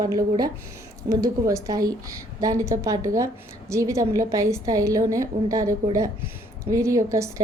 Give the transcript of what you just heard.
పనులు కూడా ముందుకు వస్తాయి. దానితో పాటుగా జీవితంలో పై స్థాయిలోనే ఉంటారు కూడా. వీరి యొక్క.